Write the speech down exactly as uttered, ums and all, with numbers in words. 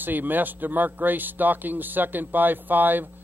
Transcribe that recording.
Master Mark Gray stalking second by five.